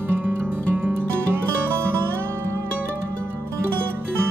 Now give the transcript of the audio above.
(no speech)